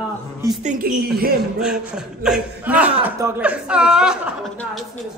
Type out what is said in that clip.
He's thinking he him, bro. Like, nah, dog. Like, this nigga's whack, bro. Nah, this nigga's.